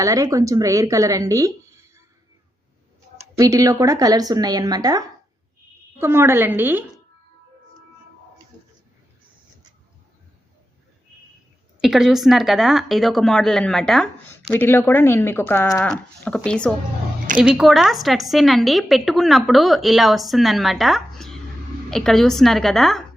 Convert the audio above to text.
కలరే కొంచెం rare colour అండి. వీటిల్లో కూడా కలర్స్ ఉన్నాయి అన్నమాట. ఒక మోడల్ అండి. ఇక్కడ చూస్తున్నారు కదా, ఇది ఒక మోడల్ అనమాట. వీటిల్లో కూడా నేను మీకు ఒక పీసు, ఇవి కూడా స్టడ్సేనండి. పెట్టుకున్నప్పుడు ఇలా వస్తుందన్నమాట. ఇక్కడ చూస్తున్నారు కదా.